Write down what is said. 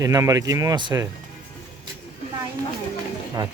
এই নাম্বারে কি মো আছে? নাই মনে হয়।